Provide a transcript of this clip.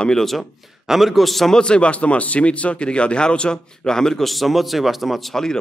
धमिलो छ। हामीहरूको समझ चाहिँ वास्तवमा सीमित छ, किनकि अँध्यारो छ र हामीहरूको समझ चाहिँ वास्तवमा छली र।